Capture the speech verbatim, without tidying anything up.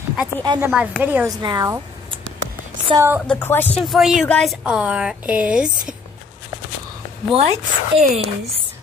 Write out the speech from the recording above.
At the end of my videos now. So the question for you guys are is, what is